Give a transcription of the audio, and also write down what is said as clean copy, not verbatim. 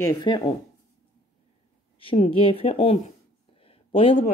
GF10. Şimdi GF10 boyalı.